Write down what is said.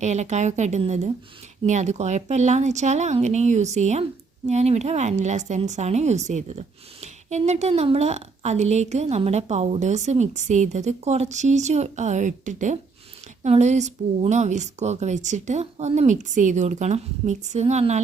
ഏലക്കായൊക്കെ ഇടുന്നത്. ഇനി അത് കുഴപ്പമില്ലയെന്ന് വെച്ചാൽ അങ്ങനെ യൂസ് ചെയ്യാം. ഞാനിവിടെ വാനില എസൻസാണ് യൂസ് ചെയ്തത്. എന്നിട്ട് നമ്മൾ അതിലേക്ക് നമ്മുടെ പൗഡേഴ്സ് മിക്സ് ചെയ്തത് കുറച്ചീച്ച് ഇട്ടിട്ട് നമ്മൾ സ്പൂണോ വിസ്കോ ഒക്കെ വെച്ചിട്ട് ഒന്ന് മിക്സ് ചെയ്ത് കൊടുക്കണം. മിക്സ് എന്ന് പറഞ്ഞാൽ